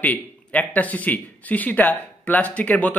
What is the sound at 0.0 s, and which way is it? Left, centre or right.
Speech, left.